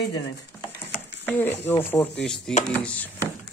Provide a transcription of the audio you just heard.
Ίντερνετ. Και ο φορτιστής.